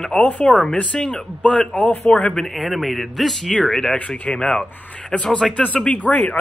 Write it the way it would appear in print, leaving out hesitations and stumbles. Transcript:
All four are missing, but all four have been animated. This year it actually came out. And so I was like, this will be great.